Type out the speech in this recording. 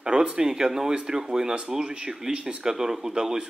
Родственники одного из трех военнослужащих, личность которых удалось